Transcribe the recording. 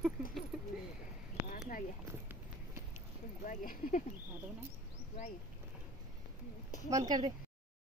बंद कर दे।